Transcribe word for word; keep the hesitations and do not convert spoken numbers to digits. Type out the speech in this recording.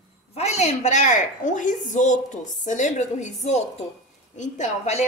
Vai lembrar um risoto. Você lembra do risoto? Então, vai lembrar.